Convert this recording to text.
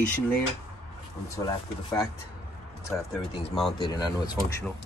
Layer until after the fact, until after everything's mounted and I know it's functional.